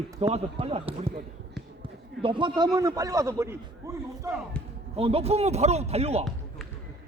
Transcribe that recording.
더 와서 빨리 와서 머리 떠. 높았다면은 빨리 와서 머리. 거기 높잖아. 어, 높으면 바로 달려와.